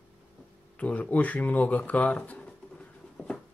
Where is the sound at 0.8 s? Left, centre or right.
Left.